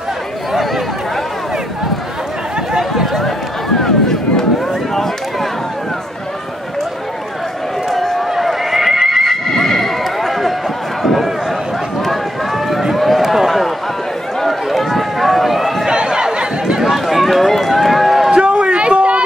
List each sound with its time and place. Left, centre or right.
0.5 s chatter: centre
3.1 s run: centre
4.9 s a sound: centre
7.9 s run: centre
8.4 s neigh: centre
9.5 s neigh: centre
12.0 s run: centre
13.2 s run: centre
14.7 s run: centre
15.9 s a sound: right
16.9 s run: centre
18.3 s a sound: right